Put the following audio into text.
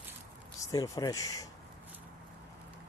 Still fresh.